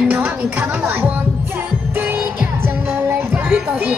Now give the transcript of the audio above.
어디까지?